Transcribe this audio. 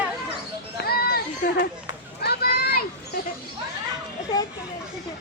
Bye-bye!